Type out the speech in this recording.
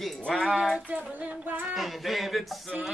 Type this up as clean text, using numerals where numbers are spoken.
Y. Double N Y. Davidson.